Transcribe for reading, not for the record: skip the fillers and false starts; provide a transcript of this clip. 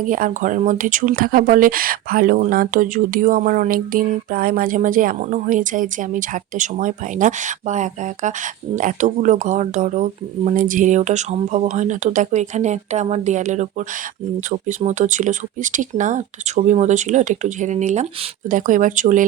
আর ঘরের মধ্যে চুল থাকা বলে ভালো না। তো যদিও আমার অনেক দিন প্রায় মাঝে মাঝে এমনও হয়ে যায় যে আমি ঝাড়তে সময় পাই না, বা একা একা এতগুলো ঘর ধরো মানে ঝেড়ে ওঠা সম্ভব হয় না। তো দেখো এখানে একটা আমার দেয়ালের ওপর শোপিস মতো ছিল, শোপিস ঠিক না, একটা ছবি মতো ছিল, এটা একটু ঝেড়ে নিলাম। তো দেখো এবার চলে।